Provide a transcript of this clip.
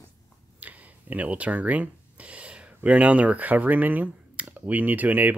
And it will turn green. We are now in the recovery menu. We need to enable